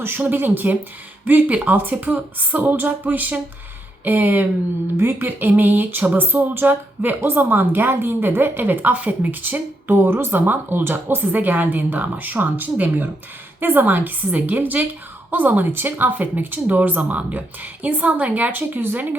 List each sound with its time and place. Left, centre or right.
0.0 s a woman's voice: right